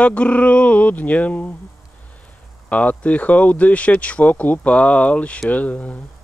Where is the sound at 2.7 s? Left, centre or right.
Left.